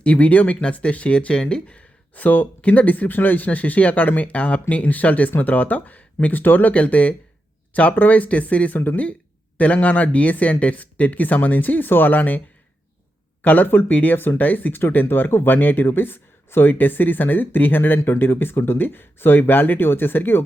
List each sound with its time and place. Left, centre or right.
0.0 s speech: left
2.1 s speech: left
13.4 s speech: left